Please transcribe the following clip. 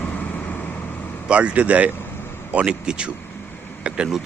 পাল্টে দেয় অনেক কিছু, একটা নতুন।